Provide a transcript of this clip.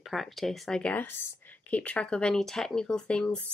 Practice, I guess. Keep track of any technical things.